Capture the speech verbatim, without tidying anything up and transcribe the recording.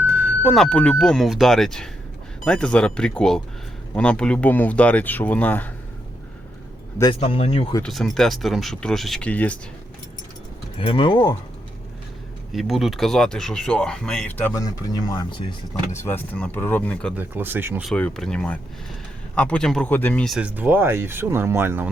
Вона по-любому вдарить. Знаєте, зараз прикол. Вона по-любому вдарить, що вона десь там нанюхає цим тестером, що трошечки є Г М О. І будуть казати, що все, ми її в тебе не приймаємо. Це якщо там десь вести на переробника, де класичну сою приймають. А потім проходить місяць-два, і все нормально.